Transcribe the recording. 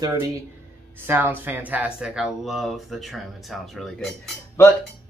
30 sounds fantastic. I love the trim. It sounds really good. But